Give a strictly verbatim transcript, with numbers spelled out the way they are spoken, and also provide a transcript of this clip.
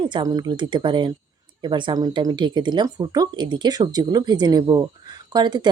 চাউমিনগুলো দিতে পারেন। এবার চাউমিনটা আমি ঢেকে দিলাম ফুটুক, এদিকে সবজিগুলো ভেজে নেব। কড়াইতে।